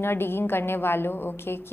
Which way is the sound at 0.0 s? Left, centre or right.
Left.